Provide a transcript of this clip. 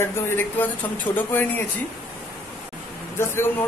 একদম দেখতে পাচ্ছ আমি ছোট করে নিয়েছি, জাস্ট এরকম।